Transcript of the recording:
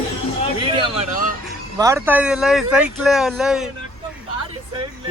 Video ಮಾಡು. ಮಾಡ್ತಾ ಇದಿಲ್ಲ ಈ ಸೈಕ್ಲೇ ಅಲ್ಲ.